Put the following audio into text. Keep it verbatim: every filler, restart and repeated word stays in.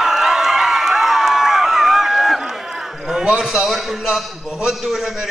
महुआ और सावरकुंडला बहुत दूर है मेरे।